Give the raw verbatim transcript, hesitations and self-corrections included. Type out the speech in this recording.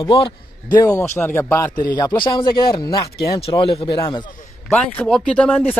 Bor. Daewoo mashinalarga barterga gaplashamiz akalar, naqdga ham chiroyli qilib beramiz. Bank qilib olib ketaman desa.